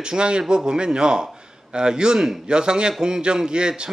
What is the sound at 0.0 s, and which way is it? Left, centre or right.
Speech, right.